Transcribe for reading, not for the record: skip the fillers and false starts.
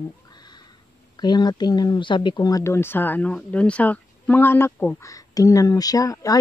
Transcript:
Kaya nga tingnan mo, sabi ko nga doon sa ano, doon sa mga anak ko, tingnan mo siya.